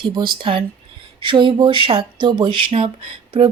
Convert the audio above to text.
স্থান। শৈব, শাক্ত, বৈষ্ণব।